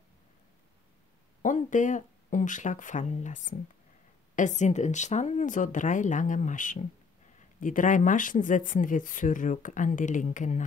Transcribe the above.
Und der Umschlag fallen lassen. Es sind entstanden so drei lange Maschen. Die drei Maschen setzen wir zurück an die linke